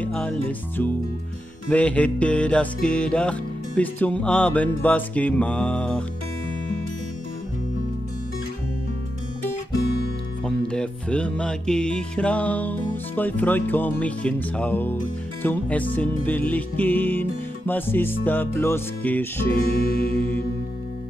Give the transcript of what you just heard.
Alles zu. Wer hätte das gedacht, bis zum Abend was gemacht. Von der Firma geh ich raus, voll Freud komm ich ins Haus. Zum Essen will ich gehen, was ist da bloß geschehen?